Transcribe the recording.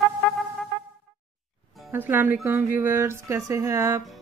अस्सलाम वालेकुम व्यूअर्स, कैसे हैं आप?